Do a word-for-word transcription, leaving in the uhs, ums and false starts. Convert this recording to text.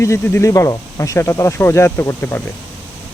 ইংরেজিতে দিলেই ভালো, কারণ সেটা তারা সহজে আয়ত্ত করতে পারবে।